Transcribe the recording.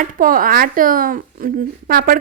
8 पापड.